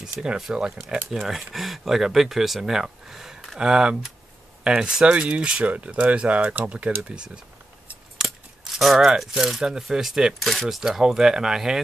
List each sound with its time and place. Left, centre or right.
0.1 s speech: centre
1.1 s speech: centre; by 6.9 s right
8.7 s speech: centre
10.8 s speech: centre